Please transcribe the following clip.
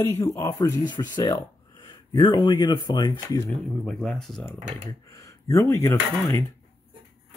Who offers these for sale, you're only going to find, excuse me, let me move my glasses out of the way here. You're only going to find